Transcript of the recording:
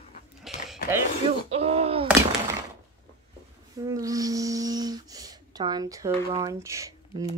Time to launch.